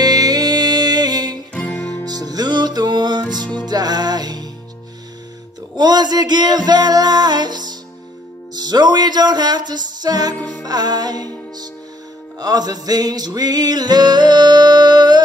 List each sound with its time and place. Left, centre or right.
0.0 s music: right
1.5 s music: centre
2.0 s music: right
5.8 s music: right